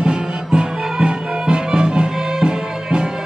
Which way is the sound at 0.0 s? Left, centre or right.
Right.